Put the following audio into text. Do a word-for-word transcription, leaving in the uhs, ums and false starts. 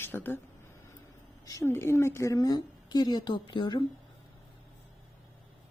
Başladı. Şimdi ilmeklerimi geriye topluyorum.